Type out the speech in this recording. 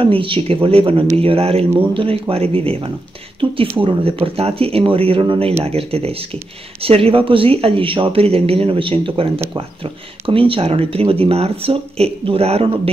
Amici che volevano migliorare il mondo nel quale vivevano. Tutti furono deportati e morirono nei lager tedeschi. Si arrivò così agli scioperi del 1944. Cominciarono il 1° di marzo e durarono ben